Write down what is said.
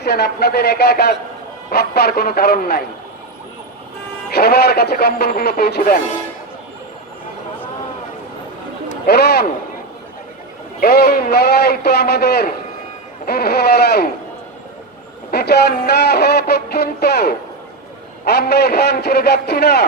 আপনাদের একা একা ভাববার কোনো কারণ নাই, সবার কাছে কম্বলগুলো পৌঁছে দেন। এবং এই লড়াই তো আমাদের দীর্ঘ লড়াই, বিচার না হওয়া পর্যন্ত আমরা এখান ছেড়ে যাচ্ছি না।